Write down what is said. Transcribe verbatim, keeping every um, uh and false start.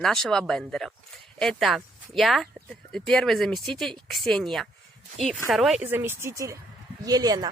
Нашего Бендера. Это я, первый заместитель Ксения и второй заместитель Елена.